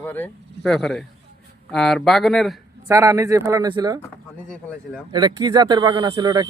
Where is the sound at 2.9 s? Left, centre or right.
Centre.